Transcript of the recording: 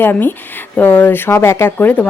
আমি। তো সব এক এক করে তোমার।